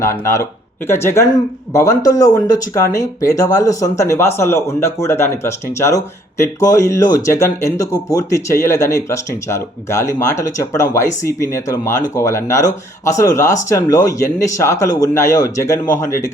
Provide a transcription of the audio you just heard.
అన్నారు. ఇక జగన్ భవంతుల్లో ఉండొచ్చు కానీ పేదవాళ్లు సొంత నివాసాల్లో ఉండకూడదని ప్రశ్నించారు. టిడ్కో ఇల్లు జగన్ ఎందుకు పూర్తి చేయలేదని ప్రశ్నించారు. గాలి మాటలు చెప్పడం వైసీపీ నేతలు మానుకోవాలన్నారు. అసలు రాష్ట్రంలో ఎన్ని శాఖలు ఉన్నాయో జగన్మోహన్ రెడ్డికి